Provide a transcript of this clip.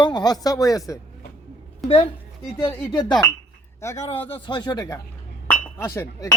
এবং হোয়াটসঅ্যাপ হয়েছে। ইটের দাম 11,600 টাকা। আসেন।